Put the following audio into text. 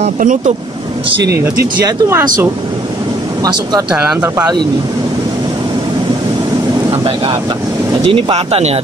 Penutup di sini. Jadi dia itu masuk ke dalam terpal ini sampai ke atas. Jadi ini patan ya.